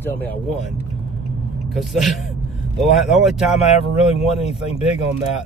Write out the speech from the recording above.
Tell me I won. Because the only time I ever really won anything big on that.